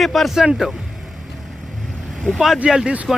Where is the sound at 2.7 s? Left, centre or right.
Centre.